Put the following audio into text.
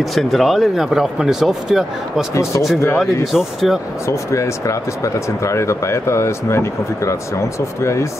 Die Zentrale, dann braucht man eine Software. Was kostet die Zentrale, die Software? Software ist gratis bei der Zentrale dabei, da es nur eine Konfigurationssoftware ist.